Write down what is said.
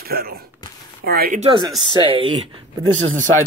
Pedal. All right, it doesn't say, but this is the side.